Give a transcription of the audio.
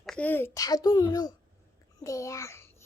그 자동으로 내야.